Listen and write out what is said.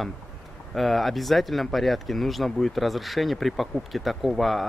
Обязательном порядке нужно будет разрешение при покупке такого.